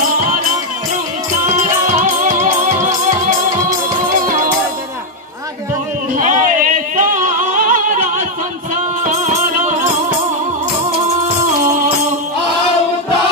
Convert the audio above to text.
ସଂସାର। ବନ୍ଧ ଏ ସାରା ସଂସାର।